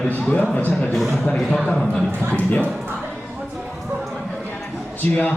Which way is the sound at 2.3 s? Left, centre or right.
Left.